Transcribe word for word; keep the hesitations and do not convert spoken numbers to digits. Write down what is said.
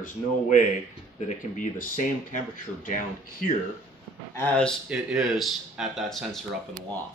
There's no way that it can be the same temperature down here as it is at that sensor up in the loft.